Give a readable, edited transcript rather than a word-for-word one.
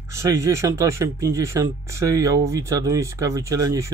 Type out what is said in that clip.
6853 Jałowica Duńska, wycielenie.